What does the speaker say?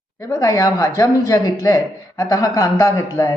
हे बघा, या भाज्या मी ज्या घेतल्या आहेत, आता हा कांदा घेतला आहे.